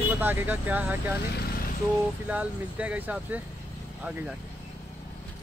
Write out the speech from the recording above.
पता आगे का क्या है क्या नहीं। तो फिलहाल मिलते हैं गाइस आपसे आगे जाके।